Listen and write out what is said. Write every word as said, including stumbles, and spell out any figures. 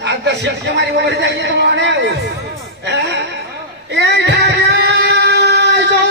ଆଉ ତ ସେତିକି ମାରିବ ବୋଲି ଯାଇକି ତମ ଆଡ଼େ ଆଉ। ଏଇଟା।